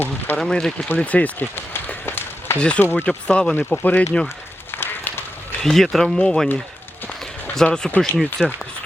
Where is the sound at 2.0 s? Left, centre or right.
Left.